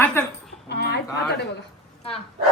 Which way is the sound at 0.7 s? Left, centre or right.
Left.